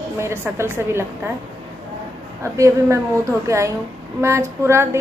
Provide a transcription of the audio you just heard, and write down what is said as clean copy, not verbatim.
मेरे शकल से भी लगता है। अभी अभी मैं मुंह धो के आई हूँ। मैं आज पूरा दिन।